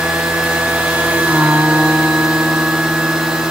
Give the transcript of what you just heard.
(no speech)